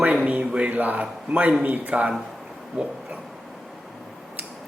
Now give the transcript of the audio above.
ไม่มีเวลาไม่มีการ วกกลับ